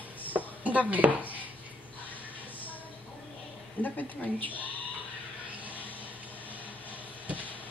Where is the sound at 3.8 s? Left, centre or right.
Left.